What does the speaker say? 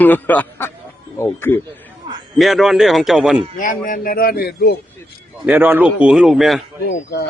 โอ้ คือ แม่ดอนเด้ของเจ้ามัน แม่น แม่น แม่ดอนนี่ลูก แม่ดอนลูกผู้หรือลูกแม่ ลูก